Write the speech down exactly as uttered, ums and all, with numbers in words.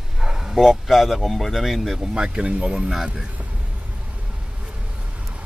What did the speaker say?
Bloccata completamente con macchine incolonnate.